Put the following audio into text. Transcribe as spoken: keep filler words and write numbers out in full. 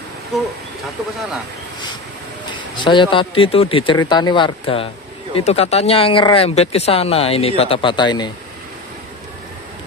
Itu jatuh ke sana. Saya tadi tuh diceritani warga. Itu katanya ngerembet ke sana ini bata-bata ini.